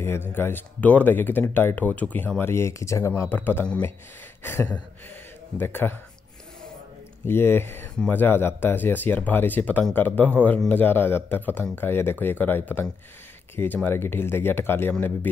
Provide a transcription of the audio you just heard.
Guys door देखिए कितनी tight हो चुकी है हमारी एक ही जगह वहाँ पर पतंग में। देखा, ये मज़ा आ जाता है ऐसी ऐसी यार, भारी सी पतंग कर दो और नज़ारा आ जाता है पतंग का। ये देखो एक और आई पतंग, खींच मारेगी, ढील देगी, अटका ली हमने भी।